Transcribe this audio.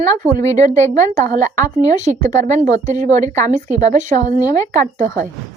না, full video দেখবেন, তাহলে আপনিও শিখতে পারবেন 32 বডির কামিজ কিভাবে সহজ নিয়মে কাটতে হয়।